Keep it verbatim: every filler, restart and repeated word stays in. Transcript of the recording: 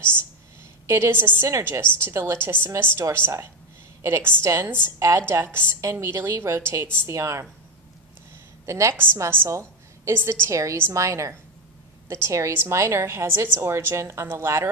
It is a synergist to the latissimus dorsi. It extends, adducts, and medially rotates the arm. The next muscle is the teres minor. The teres minor has its origin on the lateral